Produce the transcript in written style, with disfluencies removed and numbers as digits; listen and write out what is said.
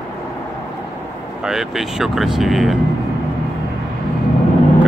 А это еще красивее.